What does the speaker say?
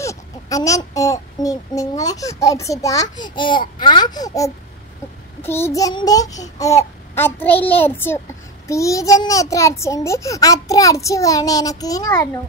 എന്നാ നിങ്ങളെ അടിച്ചിട്ടാ ആ പീജന്റെ അത്രയില്ലേ അടിച്ചു, പീജന്നെ എത്ര അടിച്ചിട്ടുണ്ട് അത്ര അടിച്ചു വേണം എനക്ക് എന്ന് പറഞ്ഞു.